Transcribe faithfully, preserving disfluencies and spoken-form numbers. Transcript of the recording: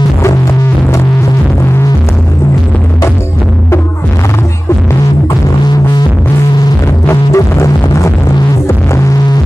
(no speech)